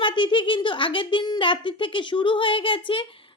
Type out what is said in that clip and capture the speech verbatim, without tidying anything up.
তিথি কিন্তু আগের দিন রাত্রি থেকে শুরু হয়ে গেছে।